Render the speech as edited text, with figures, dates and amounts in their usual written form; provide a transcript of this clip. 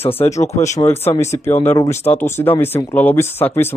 ეჭვქვეშ მოექცა მისი პიონერული სტატუსი და მისი მკვლელობის საქმის.